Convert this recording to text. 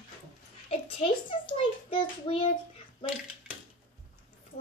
It tastes like this weird, like.